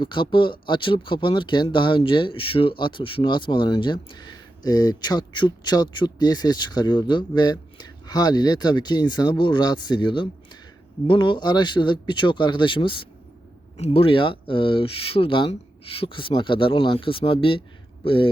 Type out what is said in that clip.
Kapı açılıp kapanırken daha önce şunu atmadan önce çat çut çat çut diye ses çıkarıyordu ve haliyle tabii ki insanı bu rahatsız ediyordu. Bunu araştırdık. Birçok arkadaşımız buraya şuradan şu kısma kadar olan kısma bir